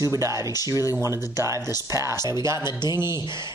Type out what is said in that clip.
Scuba diving. She really wanted to dive this pass. We got in the dinghy.